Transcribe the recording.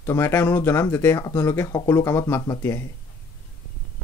তো মই এটাই অনুৰোধ জনাম যাতে আপোনালোকে সকলো কামত মাত মাতি আহে।